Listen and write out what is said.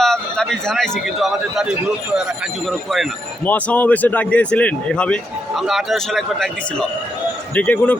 দাবি জানাইছি, কিন্তু আমাদের দাবি গুরুত্ব এরা কার্যকর করে না। মহাসমাবেশে ডাক দিয়েছিলেন এভাবে? আমরা 18 সালে একবার ডাক দিয়েছিলাম। ডেকে কোনো